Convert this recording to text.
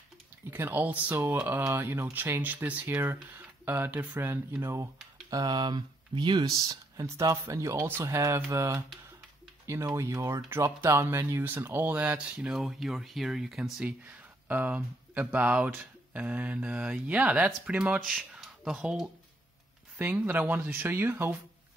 You can also, you know, change this here, different, you know, views and stuff. And you also have, you know, your drop-down menus and all that. You know, you're here, you can see about, and yeah, that's pretty much the whole thing that I wanted to show you. Hope